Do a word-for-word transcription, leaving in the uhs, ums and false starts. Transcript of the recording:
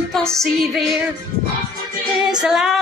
Passie weer. Is de laatste.